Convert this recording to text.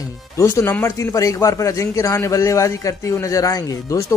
दोस्तों नंबर 3 पर एक बार फिर अजिंक्य रहाणे बल्लेबाजी करते हुए नजर आएंगे। दोस्तों।